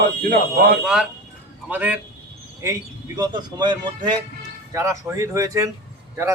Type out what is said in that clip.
এবার আমাদের এই বিগত সময়ের মধ্যে যারা শহীদ হয়েছেন, যারা